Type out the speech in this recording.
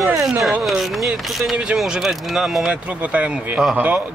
Nie, no, nie, tutaj nie będziemy używać dynamometru, bo tak jak mówię,